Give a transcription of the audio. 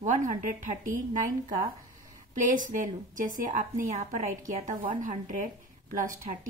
139 का place value, जैसे आपने यहाँ पर राइट किया था 100 प्लस 30।